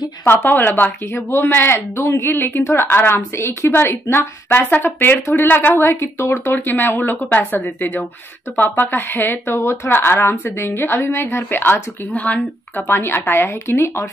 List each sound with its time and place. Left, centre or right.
0.3 s speech: left